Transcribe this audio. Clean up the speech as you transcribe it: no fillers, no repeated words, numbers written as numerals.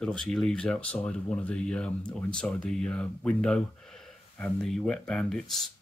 That obviously he leaves outside of one of the, or inside the window, and the Wet Bandits.